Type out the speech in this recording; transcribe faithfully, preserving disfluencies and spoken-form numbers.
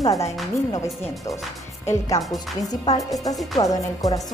Fundada en mil novecientos. El campus principal está situado en el corazón.